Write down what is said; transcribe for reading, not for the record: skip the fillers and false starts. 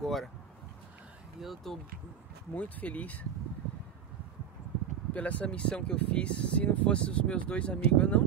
Agora. E eu tô muito feliz pela essa missão que eu fiz. Se não fosse os meus dois amigos, eu não